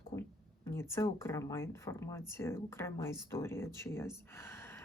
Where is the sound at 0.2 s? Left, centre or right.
Centre.